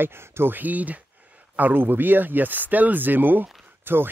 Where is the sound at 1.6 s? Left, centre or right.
Right.